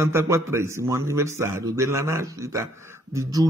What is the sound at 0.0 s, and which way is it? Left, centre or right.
Speech, centre.